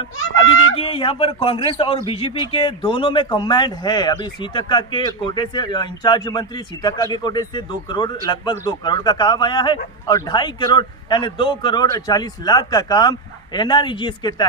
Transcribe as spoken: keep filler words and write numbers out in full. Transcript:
अभी देखिए यहाँ पर कांग्रेस और बीजेपी के दोनों में कमांड है। अभी सीतक्का के कोटे से इंचार्ज मंत्री सीतक्का के कोटे से दो करोड़ लगभग दो करोड़ का काम आया है और ढाई करोड़ यानी दो करोड़ चालीस लाख का काम एनआरईजीएस के तहत।